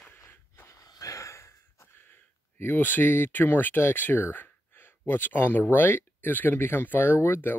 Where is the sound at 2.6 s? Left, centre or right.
Left.